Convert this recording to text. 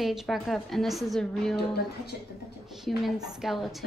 Page back up, and this is a real human skeleton.